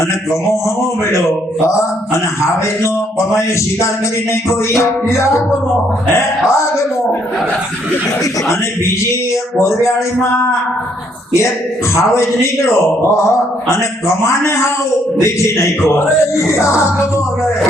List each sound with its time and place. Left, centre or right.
2.1 s a man's voice: left
9.6 s a man's voice: left
11.9 s a man's voice: left